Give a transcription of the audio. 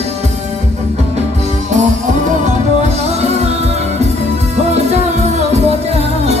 โอ้โอ้นวลน้อง ขอเจ้าตัวเจ้า